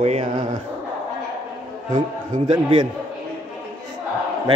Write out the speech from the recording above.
Hướng dẫn viên. Đây.